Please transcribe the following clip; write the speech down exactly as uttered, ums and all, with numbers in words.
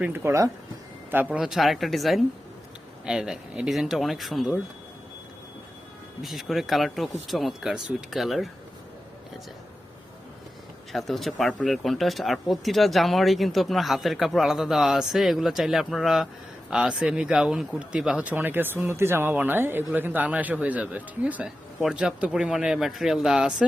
Print করা। তারপর হচ্ছে আরেকটা ডিজাইন, এই দেখেন, এই ডিজাইনটা অনেক সুন্দর, বিশেষ করে কালারটাও খুব চমৎকার, সুইট কালার। সাথে হচ্ছে পার্পলের কন্ট্রাস্ট। আর প্রতিটা জামারই কিন্তু আপনার হাতের কাপড় আলাদা দেওয়া আছে। এগুলো চাইলে আপনারা সেমি গাউন, কুর্তি বা হচ্ছে অনেকে সুন্নতি জামা বানায়, এগুলো কিন্তু অনায়াসে হয়ে যাবে, ঠিক আছে? পর্যাপ্ত পরিমাণে ম্যাটেরিয়াল দেওয়া আছে।